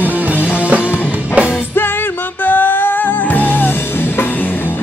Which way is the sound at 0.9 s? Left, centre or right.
Right.